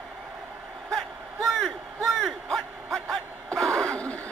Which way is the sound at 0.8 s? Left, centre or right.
Centre.